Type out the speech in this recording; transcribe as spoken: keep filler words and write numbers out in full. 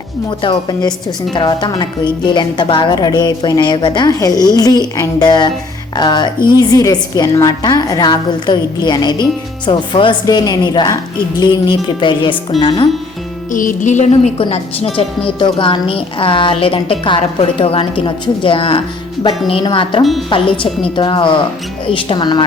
మూత ఓపెన్ చేసి చూసిన తర్వాత మనకు ఇడ్లీలు ఎంత బాగా రెడీ అయిపోయినాయో కదా. Healthy and easy recipe అనమాట రాగులతో ఇడ్లీ అనేది. So first day నేను ఇలా ఇడ్లీని ప్రిపేర్ చేసుకున్నాను. ఈ ఇడ్లీలను మీకు నచ్చిన చట్నీతో కానీ లేదంటే కారపొడితో కానీ తినొచ్చు. బట్ నేను మాత్రం పల్లీ చట్నీతో ఇష్టం అన్నమాట.